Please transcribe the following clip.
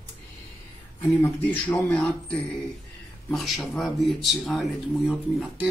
אני מקדיש לא מעט מחשבה ויצירה לדמויות מן הטבע.